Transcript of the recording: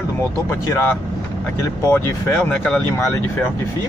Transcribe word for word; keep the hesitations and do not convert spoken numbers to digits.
Do motor, para tirar aquele pó de ferro, né? Aquela limalha de ferro que fica.